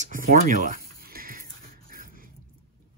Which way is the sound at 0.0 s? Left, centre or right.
Right.